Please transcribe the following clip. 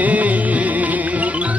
(no speech)